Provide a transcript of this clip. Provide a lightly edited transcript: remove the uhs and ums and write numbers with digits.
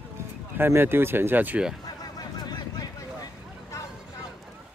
还没有丢钱下去啊？